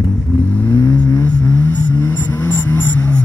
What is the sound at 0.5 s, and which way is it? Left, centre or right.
Vehicle, left.